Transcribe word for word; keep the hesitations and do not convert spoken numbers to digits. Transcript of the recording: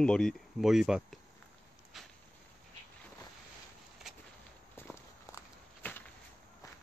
머리, 머위밭.